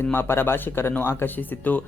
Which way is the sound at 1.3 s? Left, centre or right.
Left.